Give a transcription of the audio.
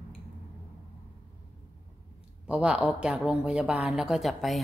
เพราะว่าออกจากโรงพยาบาลแล้วก็จะไป